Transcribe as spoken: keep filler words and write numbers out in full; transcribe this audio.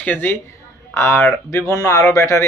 KG. আর বিভিন্ন আরও battery.